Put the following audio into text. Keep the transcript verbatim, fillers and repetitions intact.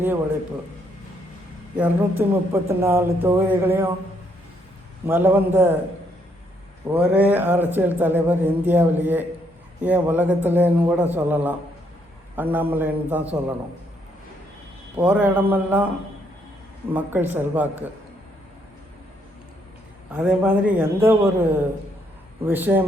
உழைப்பு. இரநூத்தி முப்பத்தி நாலு தொகுதிகளையும் வலம் வந்த ஒரே அரசியல் தலைவர் இந்தியாவிலேயே, ஏன் உலகத்திலேன்னு கூட சொல்லலாம், அண்ணாமலைன்னு தான் சொல்லணும். போகிற இடமெல்லாம் மக்கள் செல்வாக்கு. அதே மாதிரி எந்த ஒரு விஷயம்.